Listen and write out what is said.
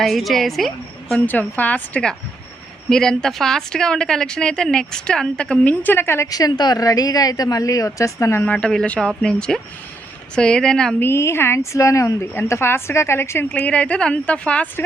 దయచేసి కొంచెం ఫాస్ట్గా, మీరు ఎంత ఫాస్ట్గా ఉండే కలెక్షన్ అయితే నెక్స్ట్ అంతకు మించిన కలెక్షన్తో రెడీగా అయితే మళ్ళీ వచ్చేస్తాను అనమాట వీళ్ళ షాప్ నుంచి. సో ఏదైనా మీ హ్యాండ్స్లోనే ఉంది. ఎంత ఫాస్ట్గా కలెక్షన్ క్లియర్ అవుతుందో అంత ఫాస్ట్గా.